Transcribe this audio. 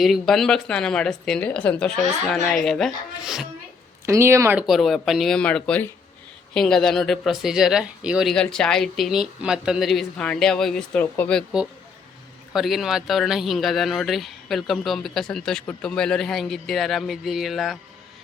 ಇವ್ರಿಗೆ ಬಂದ್ ಬಳಕ ಸ್ನಾನ ಮಾಡಿಸ್ತೀನಿ ರೀ. ಸಂತೋಷ ಸ್ನಾನ ಆಗ್ಯದ. ನೀವೇ ಮಾಡ್ಕೋರು ಅಪ್ಪ, ನೀವೇ ಮಾಡ್ಕೋರಿ. ಹಿಂಗದ ನೋಡ್ರಿ ಪ್ರೊಸೀಜರ. ಈಗ ಅವ್ರಿಗೆ ಅಲ್ಲಿ ಚಾ ಇಟ್ಟೀನಿ, ಮತ್ತಂದ್ರೆ ಇವಿಸ್ ಭಾಂಡೆ ಅವ, ಇವಿಸ್ ತೊಳ್ಕೊಬೇಕು. ಹೊರಗಿನ ವಾತಾವರಣ ಹಿಂಗದ ನೋಡ್ರಿ. Welcome to Ambika Santosh ಕುಟುಂಬ. ಎಲ್ಲರೂ ಹೆಂಗಿದ್ದೀರಿ? ಆರಾಮಿದ್ದೀರಿಲ್ಲ?